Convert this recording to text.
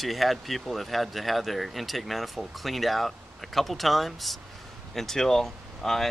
Had people that have had to have their intake manifold cleaned out a couple times until I